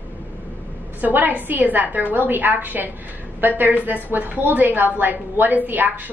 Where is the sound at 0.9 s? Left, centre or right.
Right.